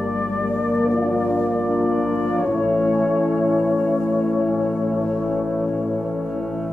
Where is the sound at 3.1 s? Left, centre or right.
Centre.